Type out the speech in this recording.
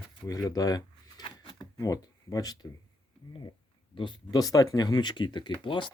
Виглядає. От, бачите, ну, достатньо гнучкий такий пласт.